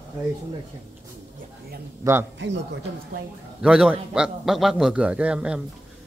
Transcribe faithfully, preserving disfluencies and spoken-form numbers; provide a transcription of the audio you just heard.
Đây xuống đây xem. Vâng. Hay mở cửa cho mình quay. Rồi rồi, bác bác bác mở cửa cho em em.